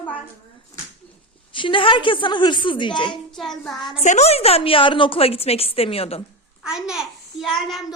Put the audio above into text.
Şimdi herkes sana hırsız diyecek. Ben canlarım. Sen o yüzden mi yarın okula gitmek istemiyordun? Anne, yarın.